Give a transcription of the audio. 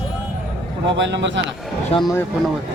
Mobile number सांगा. 9689.